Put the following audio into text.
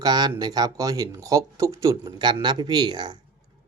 กันนะครับ ก็เห็นครบทุกจุดเหมือนกันนะพี่ๆ